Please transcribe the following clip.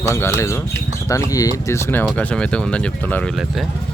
కాలేదు. మొత్తానికి తీసుకునే అవకాశం అయితే ఉందని చెప్తున్నారు వీళ్ళైతే.